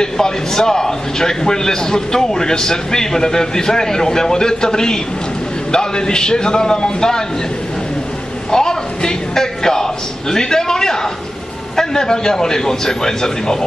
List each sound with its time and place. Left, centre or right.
0.0 s a man's voice: left
8.5 s a man's voice: left